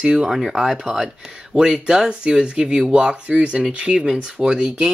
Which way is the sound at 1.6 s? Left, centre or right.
Right.